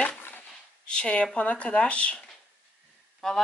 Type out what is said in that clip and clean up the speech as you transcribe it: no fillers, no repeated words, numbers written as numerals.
Şey yapana kadar. Vallahi.